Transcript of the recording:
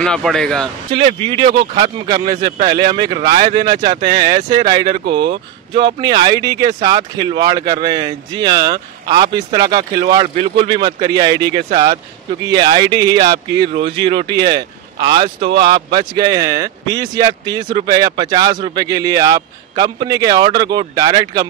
पड़ेगा। चलिए वीडियो को खत्म करने से पहले हम एक राय देना चाहते हैं ऐसे राइडर को जो अपनी आईडी के साथ खिलवाड़ कर रहे हैं। जी हाँ, आप इस तरह का खिलवाड़ बिल्कुल भी मत करिए आईडी के साथ, क्योंकि ये आईडी ही आपकी रोजी रोटी है। आज तो आप बच गए हैं, 20 या 30 रुपए या 50 रुपए के लिए आप कंपनी के ऑर्डर को डायरेक्ट।